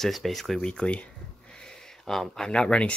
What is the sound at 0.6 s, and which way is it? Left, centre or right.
Speech, centre.